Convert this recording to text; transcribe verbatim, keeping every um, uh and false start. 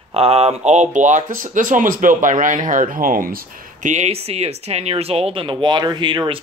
Um, all block. This, this home was built by Reinhart Homes. The A C is ten years old and the water heater is